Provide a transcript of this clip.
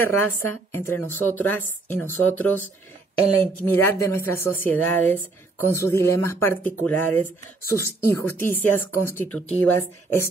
Raza entre nosotras y nosotros, en la intimidad de nuestras sociedades, con sus dilemas particulares, sus injusticias constitutivas,